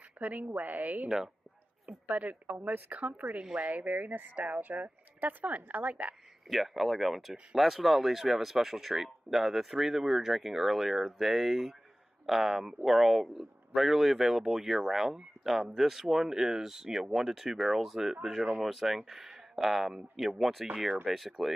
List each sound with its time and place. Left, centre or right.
0.2 s speech: right
1.0 s speech: centre
2.1 s speech: right
6.5 s speech: centre